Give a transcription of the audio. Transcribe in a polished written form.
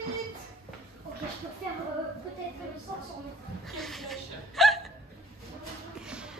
Ok, je peux faire peut-être 500 mètres.